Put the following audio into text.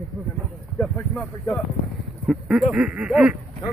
Go, push him up, push him up. Go, go.